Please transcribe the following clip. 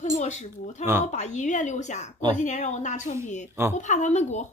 很多师傅，他让我把银元留下，过几天让我拿成品，我怕他们给我。